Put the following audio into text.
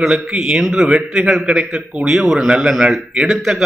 இன்று வெற்றிகள் கிடைக்கக்கூடிய ஒரு நல்ல நாள். எடுத்த